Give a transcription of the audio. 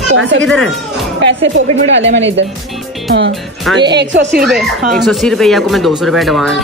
पैसे किधर है? पैसे पॉकेट में डाले मैंने इधर। हाँ, ये 180 रुपए। हाँ। 180 रुपए, आपको मैं 200 रुपए एडवांस।